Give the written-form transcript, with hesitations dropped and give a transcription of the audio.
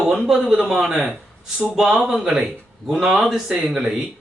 9 விதமான சுபாவங்களை, குணாதிசயங்களை.